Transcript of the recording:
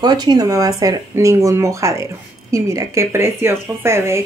Coche y no me va a hacer ningún mojadero. Y mira qué precioso se ve.